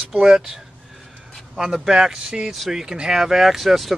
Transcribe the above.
Split on the back seat so you can have access to